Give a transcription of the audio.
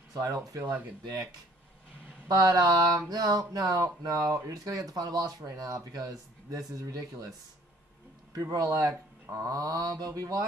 So I don't feel like a dick. But, no. You're just gonna get the final boss right now because this is ridiculous. People are like, aw, but we want.